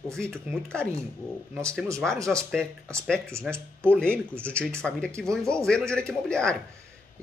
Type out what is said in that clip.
Ô Vitor, com muito carinho, nós temos vários aspectos, né, polêmicos do direito de família que vão envolver no direito imobiliário.